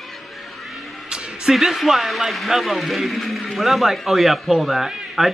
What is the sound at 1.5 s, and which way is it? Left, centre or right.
A man's voice, centre.